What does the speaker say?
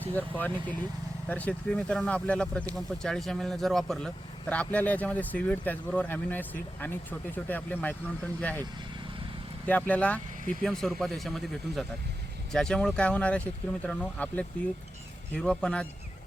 जर फवारणी केली तर शेतकरी मित्रांनो, आपल्याला प्रतिपंप 40 ml जर वापरलं तर आपल्याला याच्यामध्ये सीवीड, त्याचबरोबर ॲमिनो ॲसिड आणि छोटे छोटे आपले मायक्रोन्यूट्रन जे आहेत ते आपल्याला ppm स्वरूपात याच्यामध्ये भेटून जातात. ज्याच्यामुळं काय होणार आहे शेतकरी मित्रांनो, आपले पीक हिरवापणा.